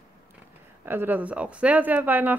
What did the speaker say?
Also das ist auch sehr, sehr weihnachtlich.